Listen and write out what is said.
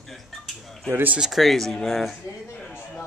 Yo, this is crazy, man.